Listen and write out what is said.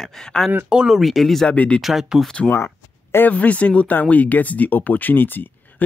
And Olori Elizabeth dey try prove to am every single time wey e get the opportunity.